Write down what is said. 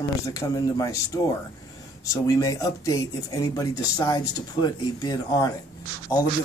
That come into my store. So we may update if anybody decides to put a bid on it. All of it.